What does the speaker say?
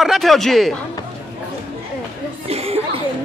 Нате, ҳоҷӣ.